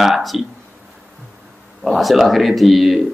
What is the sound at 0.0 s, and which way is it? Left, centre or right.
Speech, centre.